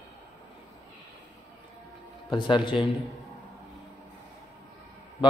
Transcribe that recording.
10 సార్లు చేయండి.